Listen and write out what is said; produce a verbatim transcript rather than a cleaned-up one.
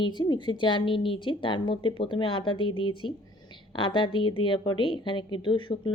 নিয়েছি, মিক্সির জার নিয়ে নিয়েছি। তার মধ্যে প্রথমে আদা দিয়ে দিয়েছি। আদা দিয়ে দেওয়ার পরে এখানে কিন্তু শুকনো।